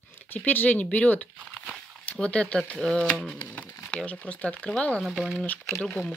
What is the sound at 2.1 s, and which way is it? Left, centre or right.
Speech, centre.